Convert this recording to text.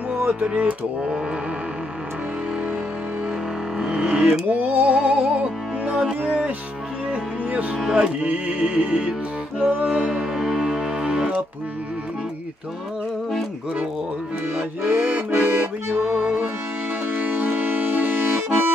Смотрит он, ему на месте не стоится, копытом грозно землю бьет.